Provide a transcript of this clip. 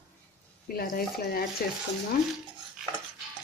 ఇలా రైస్లో యాడ్ చేసుకుందాం.